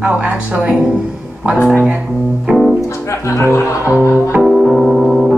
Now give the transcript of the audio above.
Oh, actually, one second.